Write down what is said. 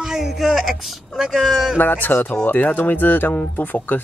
还有一个 X 那个车头啊，等一下这位置这样不 focus。